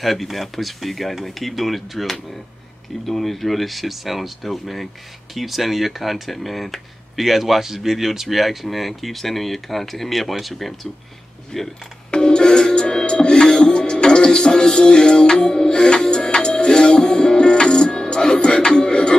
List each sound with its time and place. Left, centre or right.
0.0 s speech: centre
11.5 s speech: left
12.1 s music: left